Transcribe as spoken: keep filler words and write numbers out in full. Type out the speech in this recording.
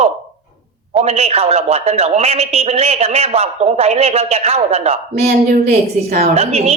คว่ามันเลขเข้าเราบอกสันดอกแม่ไม่ตีเป็นเลขอะแม่บอกสงสัยเลขเราจะเข้าสันดอก แม่นอยู่เลขสิเข้า แล้วทีนี้